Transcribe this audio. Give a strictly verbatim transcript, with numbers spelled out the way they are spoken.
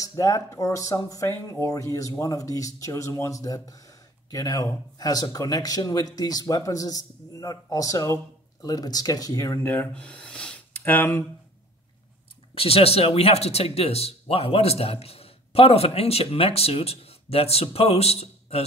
That or something, or he is one of these chosen ones that, you know, has a connection with these weapons. It's not also a little bit sketchy here and there. Um, she says, uh, we have to take this. Why? What is that? Part of an ancient mech suit that's supposed uh,